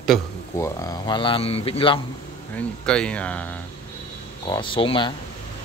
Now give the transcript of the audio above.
Tử của Hoa Lan Vĩnh Long. Những cây là có số má.